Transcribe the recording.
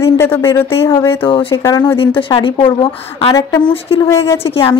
দিনটা তো বেরোতেই হবে, তো সে কারণে ওই দিন তো শাড়ি পরবো। আর একটা মুশকিল হয়ে গেছে কি, আমি